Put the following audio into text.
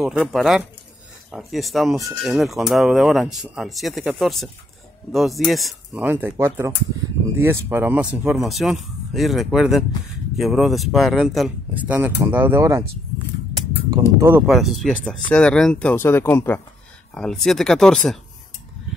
Reparar. Aquí estamos en el condado de Orange al 714-210-9410 para más información. Y recuerden que Brothers Party Rental está en el condado de Orange, con todo para sus fiestas, sea de renta o sea de compra, al 714.